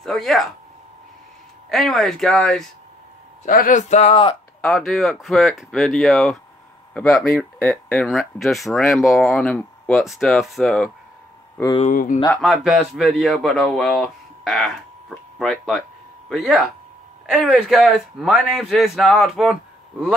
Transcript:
So yeah. Anyways, guys, so I just thought I'll do a quick video about me and just ramble on and what stuff. So, ooh, not my best video, but oh well. Ah, bright light. But yeah. Anyways, guys, my name's Jason Osborne.